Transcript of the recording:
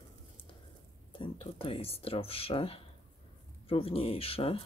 Ten tutaj zdrowszy, równiejszy.